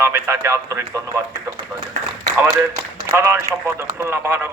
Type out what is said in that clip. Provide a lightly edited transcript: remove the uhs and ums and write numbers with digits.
আমি তাকে আন্তরিক ধন্যবাদ, কৃতজ্ঞতা জানাই। আমাদের সাধারণ সম্পাদক খুলনা মহানগর।